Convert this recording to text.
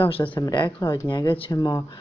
Kao što sam rekla, od njega ćemo